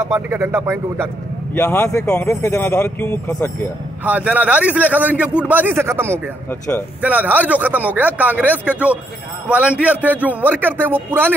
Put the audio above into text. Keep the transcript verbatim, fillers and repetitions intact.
Party का झंडा पहन के वो जा चुके हैं। यहाँ से कांग्रेस का जनाधार क्यों खसक गया? हाँ, जनाधार इसलिए खत्म, इनके गुटबाजी से खत्म हो गया। अच्छा, जनाधार जो खत्म हो गया, कांग्रेस के जो वॉलंटियर थे, जो वर्कर थे, वो पुराने।